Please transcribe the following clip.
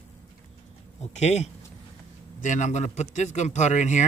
Okay, then I'm going to put this gunpowder in here.